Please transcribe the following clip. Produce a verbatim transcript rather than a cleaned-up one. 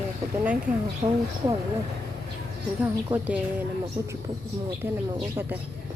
Của tôi nói cái không có nữa mình không có chè là mà có chụp một thế là mà có cái.